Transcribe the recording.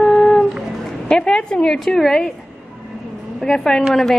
Aunt Pat's in here too, right? We gotta find one of